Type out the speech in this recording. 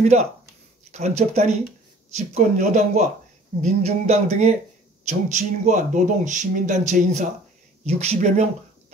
간첩단이 집권 여당과 민중당 등의 정치인과 노동 시민단체 인사 60여 명.